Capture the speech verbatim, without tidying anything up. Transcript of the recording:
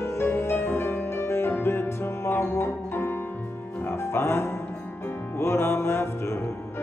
And maybe tomorrow I'll find what I'm after.